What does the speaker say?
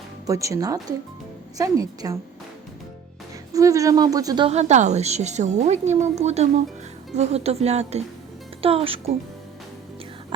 Починати заняття. Ви вже, мабуть, здогадались, що сьогодні ми будемо виготовляти пташку.